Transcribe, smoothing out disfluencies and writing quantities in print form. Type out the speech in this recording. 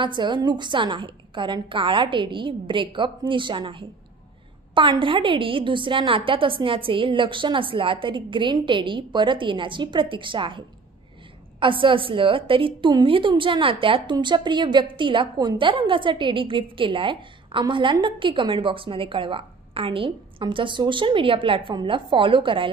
नुकसान आहे, कारण काळा टेडी ब्रेकअप निशाण आहे. पांढरा टेडी दुसऱ्या नात्यात असण्याचे लक्षण असला तरी ग्रीन टेडी परत येण्याची प्रतीक्षा आहे. असं असलं तरी तुम्ही तुमच्या नात्यात तुमच्या प्रिय व्यक्तीला कोणत्या रंगाचा टेडी गिफ्ट केलाय आम्हाला नक्की कमेंट बॉक्समध्ये कळवा आणि आमच्या सोशल मीडिया प्लॅटफॉर्मला फॉलो करायला.